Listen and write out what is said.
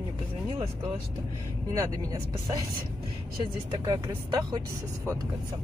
Мне позвонила, сказала, что не надо меня спасать. Сейчас здесь такая красота, хочется сфоткаться.